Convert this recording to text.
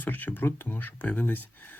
Чи бруд, тому що появились.